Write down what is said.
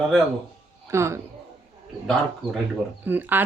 ಅದು dark red ಬರುತ್ತೆ. ಆ.